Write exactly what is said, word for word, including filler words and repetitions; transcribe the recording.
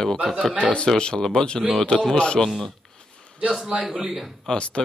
Его как- как-то совершала баджан, но этот муж, он оставил.